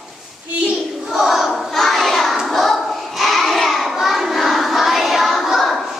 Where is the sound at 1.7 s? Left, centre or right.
Centre.